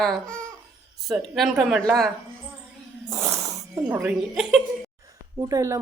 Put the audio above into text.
ಸರಿ, ನಾನು ಊಟ ಮಾಡಲಾ? ನೋಡ್ರಿ ಹಿಂಗೆ ಊಟ ಎಲ್ಲ.